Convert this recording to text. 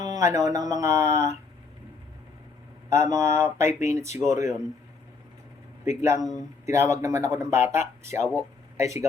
Ano, ng mga 5 minutes siguro yun. Biglang tinawag naman ako ng bata, si Awo, ay si.